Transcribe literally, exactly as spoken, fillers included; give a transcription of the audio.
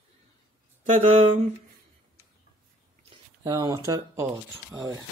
¡Tatán! Le vamos a mostrar otro. A ver.